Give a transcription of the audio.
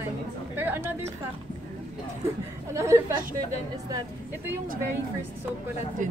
Pero another factor din is that ito yung very first soap ko that